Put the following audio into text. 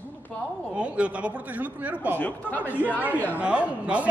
Segundo pau? Bom, eu tava protegendo o primeiro pau. Eu que tava aqui, Tá, mas e a área? Não, não.